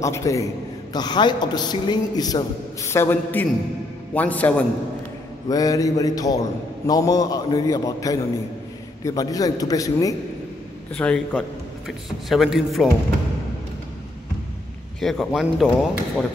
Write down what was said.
Upstairs. The height of the ceiling is 17, 1 7. Very, very tall. Normal, maybe about 10 only. But this is a duplex unit. That's why got 17th floor. Here got one door for the